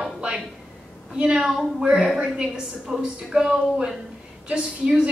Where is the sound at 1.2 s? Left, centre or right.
Centre.